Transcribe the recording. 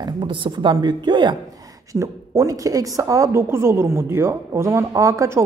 Yani burada sıfırdan büyük diyor ya. Şimdi 12 eksi a 9 olur mu diyor. O zaman a kaç